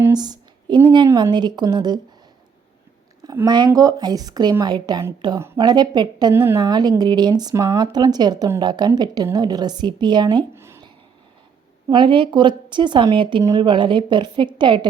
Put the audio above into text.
Friends, ഇന്ന് ഞാൻ വന്നിരിക്കുന്നത് മാംഗോ ഐസ്ക്രീമായിട്ടാണ് കേട്ടോ. വളരെ പെട്ടെന്ന് 4 ഇൻഗ്രീഡിയൻസ് മാത്രം ചേർത്തുണ്ടാക്കാൻ പറ്റുന്ന ഒരു റെസിപ്പിയാണ്. വളരെ കുറച്ച് സമയത്തിനുള്ളിൽ വളരെ പെർഫെക്റ്റായിട്ട്.